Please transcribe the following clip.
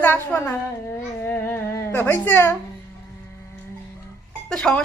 আসবো না তো হয়েছে তো সমস্যা।